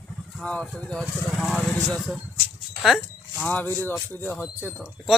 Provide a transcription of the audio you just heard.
হ্যাঁ, অসুবিধা হচ্ছে তো, ভাঙা ব্রিজ আছে। হ্যাঁ। ভাঙা ব্রিজ, অসুবিধা হচ্ছে তো।